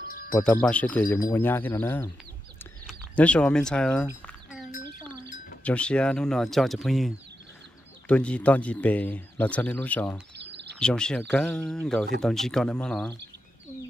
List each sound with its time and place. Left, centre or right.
0.4 s speech: centre
2.6 s a sound: centre
5.6 s speech: centre
10.3 s bird: right
10.8 s speech: centre